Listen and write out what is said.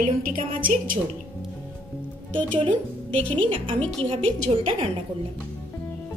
লাইলনটিকা মাছের ঝোল। তো চলুন দেখে নিন আমি কিভাবে ঝোলটা রান্না করলাম।